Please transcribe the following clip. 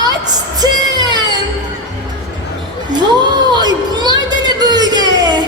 Açtım. Vay, bunlar da ne böyle?